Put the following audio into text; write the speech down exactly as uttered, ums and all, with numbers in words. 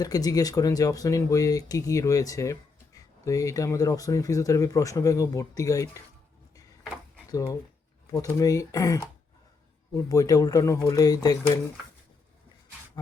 আমাদেরকে জিজ্ঞেস করেন যে অপশন ইন বইয়ে কী কী রয়েছে। তো এটা আমাদের option in physiotherapy প্রশ্ন ব্যাংক ও ভর্তি গাইড। তো প্রথমেই বইটা উল্টানো হলেই দেখবেন।